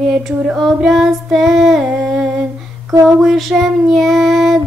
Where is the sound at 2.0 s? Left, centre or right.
Centre.